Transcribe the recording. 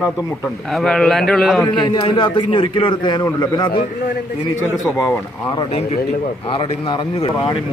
മുട്ടുണ്ട്. വെള്ളാന്റെ ഉള്ളിൽ അതിന്റെ അകത്തേക്ക് ഇനി ഒരിക്കലും ഒരു തേന കൊണ്ടില്ല. പിന്നെ അത് തേനീച്ചന്റെ സ്വഭാവമാണ്. ആറടിയും കെട്ടി ആറടിയും നിറഞ്ഞു റാണി.